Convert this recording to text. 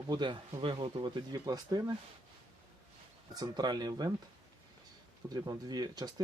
Буде виготовити дві пластини, центральний винт. Потрібно дві частини.